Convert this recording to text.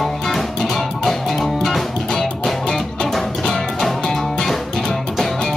(no speech)